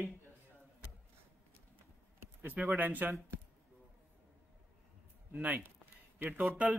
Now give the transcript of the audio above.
इसमें कोई टेंशन नहीं। ये टोटल।